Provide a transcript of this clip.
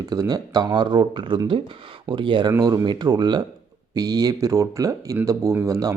இருக்குதுங்க. தார் ரோட்டிலிருந்து ஒரு 200 மீட்டர் உள்ள பிஏபி ரோட்டில் இந்த பூமி வந்து.